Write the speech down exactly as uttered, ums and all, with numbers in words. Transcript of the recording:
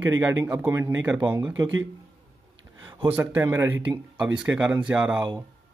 के रिगार्डिंग अब कमेंट नहीं कर पाऊँगा, क्योंकि हो सकता है मेरा हीटिंग अब इसके कारण से आ रहा हो।